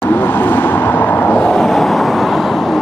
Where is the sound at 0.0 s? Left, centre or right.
Left.